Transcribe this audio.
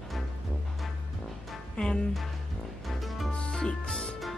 And 6.